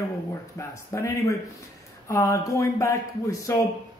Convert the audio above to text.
Will work best. But anyway, going back, we saw.